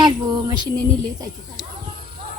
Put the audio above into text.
মেশিনে নিলে চাইতে পারে।